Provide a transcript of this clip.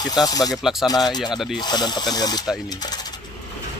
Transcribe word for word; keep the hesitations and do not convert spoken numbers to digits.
Kita sebagai pelaksana yang ada di Stadion Kapten I Wayan Dipta ini.